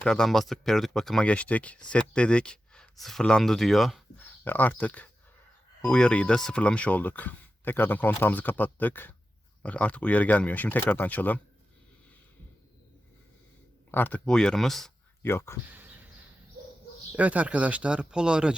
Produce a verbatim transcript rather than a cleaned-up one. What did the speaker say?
Tekrardan bastık, periyodik bakıma geçtik. Set dedik. Sıfırlandı diyor. Ve artık bu uyarıyı da sıfırlamış olduk. Tekrardan kontağımızı kapattık. Bak, artık uyarı gelmiyor. Şimdi tekrardan açalım. Artık bu uyarımız yok. Evet arkadaşlar, Polo aracı.